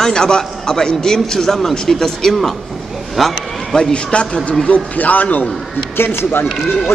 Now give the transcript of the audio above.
Nein, aber in dem Zusammenhang steht das immer. Ja? Weil die Stadt hat sowieso Planungen, die kennst du gar nicht, die liegen.